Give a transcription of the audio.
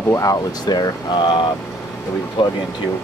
Outlets there that we can plug into.